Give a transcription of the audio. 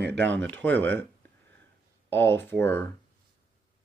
It down the toilet, all for